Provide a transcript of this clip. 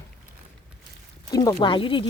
กินบักหว้าอยู่ดี